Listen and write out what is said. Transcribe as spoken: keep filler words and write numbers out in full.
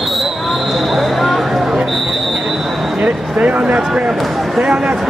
Get it. Stay on that scramble. Stay on that scramble.